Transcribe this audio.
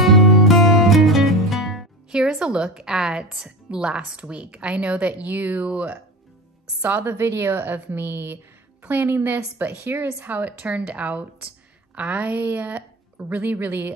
Here is a look at last week. I know that you saw the video of me planning this, but here is how it turned out. I really, really